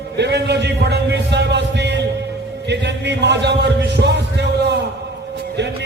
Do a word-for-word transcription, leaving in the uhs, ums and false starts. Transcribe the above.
देवेंद्रजी फडणवीस साहेब असतील, की ज्यांनी माझ्यावर विश्वास ठेवला, ज्यांनी.